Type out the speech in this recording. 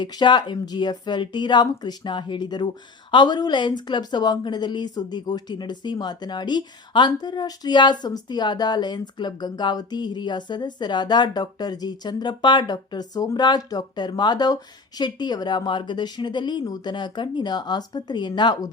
ಅಧ್ಯಕ್ಷ ಎಂಜಿಎಫ್ಎಲ್ ಟಿ ರಾಮಕೃಷ್ಣ ಹೇಳಿದರು. ಅವರು ಲಯನ್ಸ್ ಕ್ಲಬ್ ಸಭಾಂಗಣದಲ್ಲಿ ಸುದ್ದಿಗೋಷ್ಠಿ ನಡೆಸಿ ಮಾತನಾಡಿ, ಅಂತಾರಾಷ್ಟ್ರೀಯ ಸಂಸ್ಥೆಯಾದ ಲಯನ್ಸ್ ಕ್ಲಬ್ ಗಂಗಾವತಿ ಹಿರಿಯ ಸದಸ್ಯರಾದ doctor G Chandrappa, doctor Somaraj, doctor Madhav ಶೆಟ್ಟಿಯವರ ಮಾರ್ಗದರ್ಶನದಲ್ಲಿ ನೂತನ ಕಣ್ಣಿನ ಆಸ್ಪತ್ರೆಯನ್ನ.